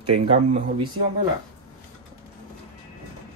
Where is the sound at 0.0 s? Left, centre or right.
Right.